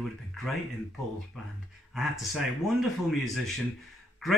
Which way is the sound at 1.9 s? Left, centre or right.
Centre.